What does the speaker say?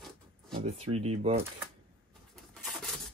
Another 3D book.